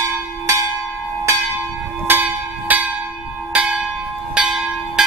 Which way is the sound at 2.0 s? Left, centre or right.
Right.